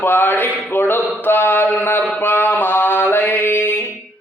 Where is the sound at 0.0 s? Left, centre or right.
Left.